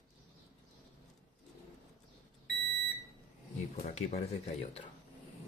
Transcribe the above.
Y por aquí parece que hay otro.